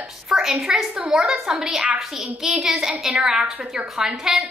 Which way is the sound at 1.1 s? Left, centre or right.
Centre.